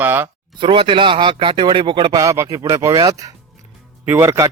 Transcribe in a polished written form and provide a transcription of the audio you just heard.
पहा. सुरुवातीला हा काटेवाडी बोकड पहा, बाकी पुढे पाहूयात. प्युअर.